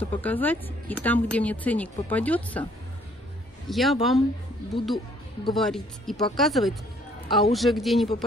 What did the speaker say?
Показать, и там, где мне ценник попадется, я вам буду говорить и показывать, а уже где не попадется.